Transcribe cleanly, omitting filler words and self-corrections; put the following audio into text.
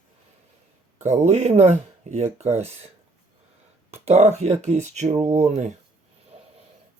Калина якась, птах якийсь червоний.